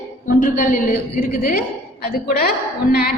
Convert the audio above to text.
ஒன்றுகள் இருக்குது. அது கூட 1 ஆட்.